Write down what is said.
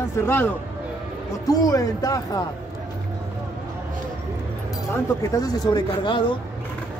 Cerrado. No tuve ventaja. Tanto que estás ese sobrecargado.